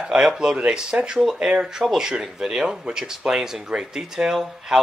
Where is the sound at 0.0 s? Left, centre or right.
Centre.